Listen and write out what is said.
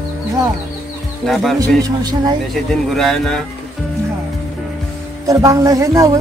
হ্যাঁ, আবার সমস্যা নাই, বেশি দিন ঘুরায় না। হ্যাঁ, তোর বাংলাদেশে না।